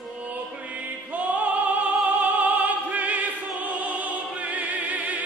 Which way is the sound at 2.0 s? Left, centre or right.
Right.